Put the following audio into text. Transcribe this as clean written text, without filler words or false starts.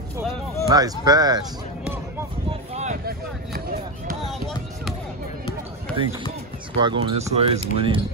Nice pass. I think squad going this way is winning.